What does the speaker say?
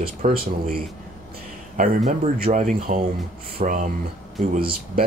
Just personally, I remember driving home from, it was